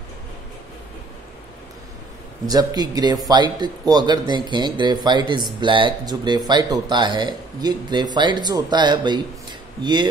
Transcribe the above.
जबकि ग्रेफाइट को अगर देखें, graphite is black. जो ग्रेफाइट होता है, ये ग्रेफाइट जो होता है भाई, ये